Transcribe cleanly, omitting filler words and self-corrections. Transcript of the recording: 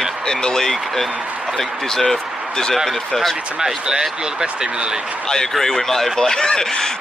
In the league, and I think deserving the first. Apparently to Matty Blair, you're the best team in the league. I agree with Matty Blair.